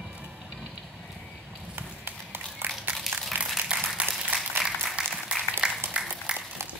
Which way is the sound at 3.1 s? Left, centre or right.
Right.